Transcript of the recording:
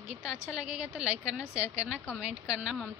गीत अच्छा लगेगा तो लाइक करना, शेयर करना, कमेंट करना। ममता।